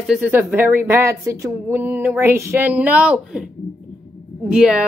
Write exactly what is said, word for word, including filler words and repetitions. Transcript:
This is a very bad situation. No! Yeah.